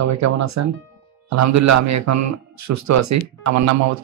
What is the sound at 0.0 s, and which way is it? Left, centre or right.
A man's voice, right.